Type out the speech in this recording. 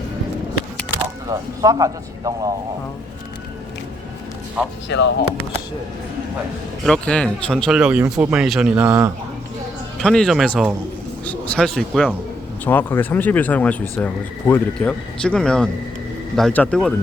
好，这个刷卡就启动了哦。好，谢谢喽。会。 이렇게 전철역 information이나 편의점에서 살 수 있고요. 정확하게 30일 사용할 수 있어요. 그래서 보여드릴게요. 찍으면 날짜 뜨거든요.